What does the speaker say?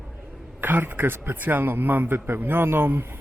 Kartkę specjalną mam wypełnioną.